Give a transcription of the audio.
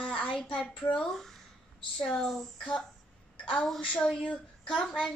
iPad Pro. So I will show you, come and